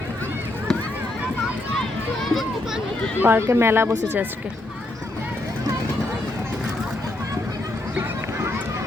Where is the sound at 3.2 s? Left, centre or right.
Right.